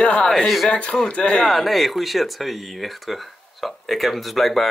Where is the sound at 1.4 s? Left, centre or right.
Centre.